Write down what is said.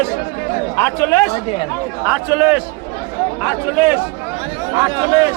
48, 48, 48, 48।